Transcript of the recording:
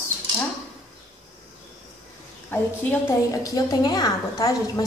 Tá? Aí aqui eu tenho é água, tá, gente? Mas